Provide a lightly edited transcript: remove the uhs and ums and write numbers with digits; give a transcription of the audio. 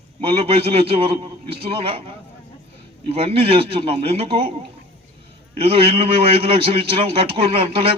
మళ్ళీ పైసలు వచ్చే వరకు ఇస్తున్నారా? ఇవన్నీ చేస్తున్నాం. ఎందుకు? ఏదో ఇల్లు మేము 5 లక్షలు ఇచ్చినాం కట్టుకోండి అంటలే.